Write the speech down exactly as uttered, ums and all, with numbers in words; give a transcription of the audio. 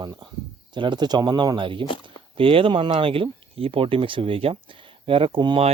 മണ്ണ്, ചിലയിടത്ത് ചുമന്ന മണ്ണായിരിക്കും. അപ്പോൾ ഏത് മണ്ണാണെങ്കിലും ഈ പോട്ടി മിക്സ് ഉപയോഗിക്കാം. വേറെ കുമ്മായ.